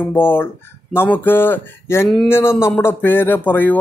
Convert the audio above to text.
പറയുമ്പോൾ നമുക്ക് എങ്ങനെ നമ്മുടെ പേര് പറയുവാൻ.